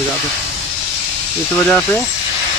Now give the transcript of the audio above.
जगह पे, इस वजह से।